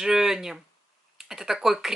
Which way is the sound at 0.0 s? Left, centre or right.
Centre.